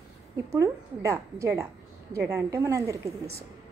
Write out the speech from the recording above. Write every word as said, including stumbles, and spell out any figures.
ఇప్పుడు డ, జడ. జడ అంటే మనందరికీ తెలుసు.